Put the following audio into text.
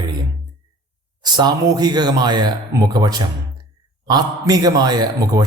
കഴിയും. സാമൂഹികമായ മുഖപക്ഷം, ആത്മീകമായ മുഖപക്ഷം.